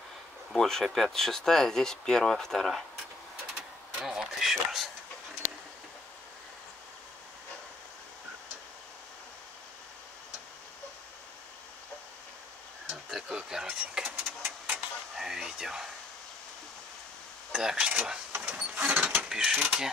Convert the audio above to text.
Большая пятая, шестая, здесь первая, вторая. Ну вот еще раз. Вот такое коротенькое видео. Так что пишите.